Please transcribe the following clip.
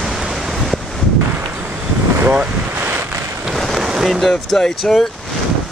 Right, end of day two.